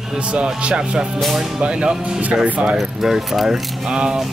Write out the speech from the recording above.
This Chaps Ralph Lauren button up. It's very fire, very fire.